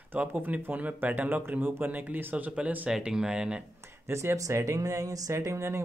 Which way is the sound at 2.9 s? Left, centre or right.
Centre.